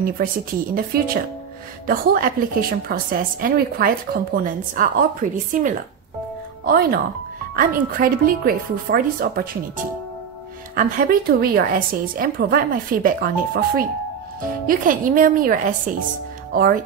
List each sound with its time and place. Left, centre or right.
0.0 s a woman's voice: right
8.0 s a woman's voice: right
10.8 s a woman's voice: right